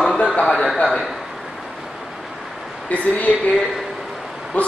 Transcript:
समंदर कहा जाता है, इसलिए कि उस।